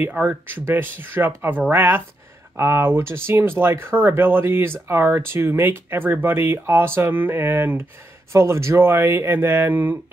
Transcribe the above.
Archbishop of Wrath, which it seems like her abilities are to make everybody awesome and full of joy, and then